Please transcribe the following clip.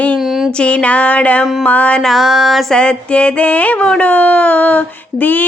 ఉదయించినాడమ్మా నా సత్యదేవుడు.